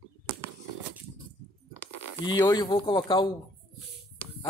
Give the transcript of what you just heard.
E hoje eu vou colocar o